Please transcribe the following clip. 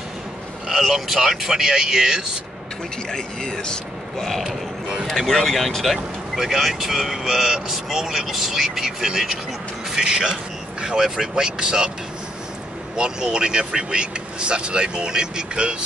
A long time, 28 years. 28 years. Wow. And where are we going today? We're going to a small little sleepy village called Bufisha. However, it wakes up one morning every week, Saturday morning, because